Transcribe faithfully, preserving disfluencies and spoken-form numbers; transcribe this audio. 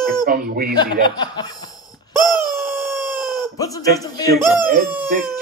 Here comes Wheezy. That's Put some Justin Fields. Chicken. Ed Sick.